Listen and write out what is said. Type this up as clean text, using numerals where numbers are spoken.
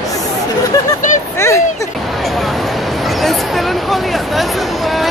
There's Phil and Holly up there somewhere.